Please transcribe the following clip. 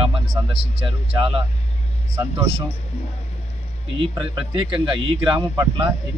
గ్రామాన్ని సందర్శించారు. చాలా సంతోషం. ప్రత్యేకంగా ఈ గ్రామం పట్ల.